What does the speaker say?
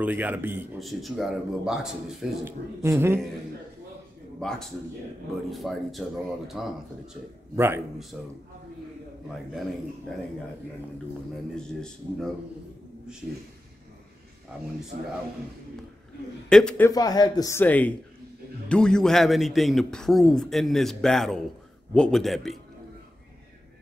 Really got to be. Well, shit, you gotta. Well, boxing is physical. And boxing buddies fight each other all the time for the check. You Right. feel me? So, like, that ain't got nothing to do with nothing. It's just, you know, shit. I wanted to see the outcome. If I had to say, do you have anything to prove in this battle, what would that be?